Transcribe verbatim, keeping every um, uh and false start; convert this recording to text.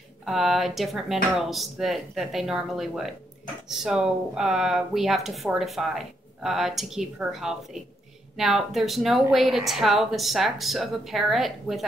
uh, different minerals that, that they normally would. So uh, we have to fortify uh, to keep her healthy. Now, there's no way to tell the sex of a parrot without